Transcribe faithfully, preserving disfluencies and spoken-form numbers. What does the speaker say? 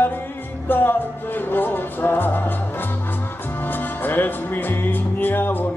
Carita de rosa, es mi niña bonita.